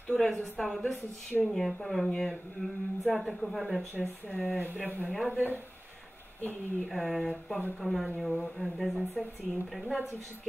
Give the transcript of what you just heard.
Które zostało dosyć silnie ponownie zaatakowane przez drewnojady i po wykonaniu dezynsekcji i impregnacji wszystkie